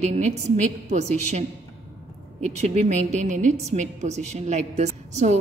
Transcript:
In its mid position. It should be maintained in its mid position like this. So